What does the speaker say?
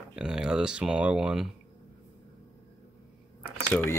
And then I got this smaller one. So